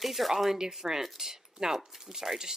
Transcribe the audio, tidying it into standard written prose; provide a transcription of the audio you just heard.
These are all in different, no, I'm sorry, just